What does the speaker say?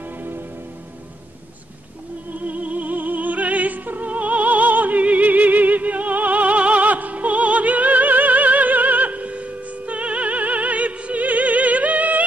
Z której strony wiatr powieje, z tej.